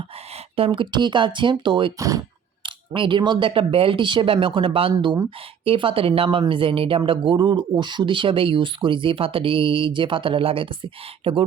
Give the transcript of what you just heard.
তো আমি ঠিক আছে। তো এটির মধ্যে একটা বেল্ট হিসেবে আমি ওখানে বান্ধুম। এই পাতাটির নাম আমি জানি, এটা আমরা গরুর ওষুধ হিসাবে ইউজ করি। যে পাতাটি, এই যে পাতাটা লাগাইতেছি এটা গরু।